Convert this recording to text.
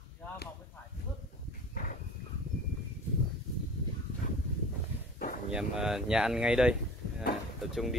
Anh em nhà ăn ngay đây, tập trung đi.